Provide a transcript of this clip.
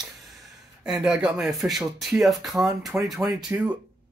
And I got my official TFCon 2022.